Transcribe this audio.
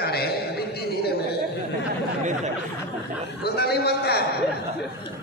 रहे, अभी 3 ही ना मेरे। बोलता नहीं बोलता?